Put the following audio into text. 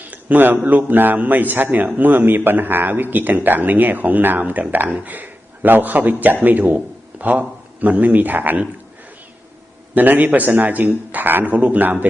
เมื่อรูปนามไม่ชัดเนี่ยเมื่อมีปัญหาวิกฤตต่างๆในแง่ของนามต่างๆเราเข้าไปจัดไม่ถูกเพราะมันไม่มีฐาน ดังนั้นวิปัสสนาจึงฐานของรูปนามเป็น